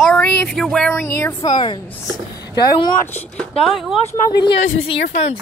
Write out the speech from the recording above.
Sorry if you're wearing earphones. Don't watch my videos with earphones.